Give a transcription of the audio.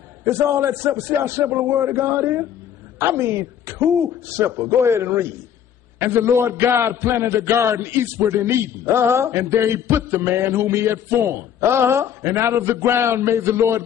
It's all that simple. See how simple the word of God is? I mean, too simple. Go ahead and read. And the Lord God planted a garden eastward in Eden. And there he put the man whom he had formed. And out of the ground made the Lord